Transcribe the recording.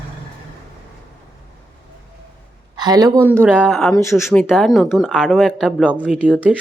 Hello বন্ধুরা, আমি সুস্মিতা, নতুন আরও একটা ব্লগ ভিডিওতে।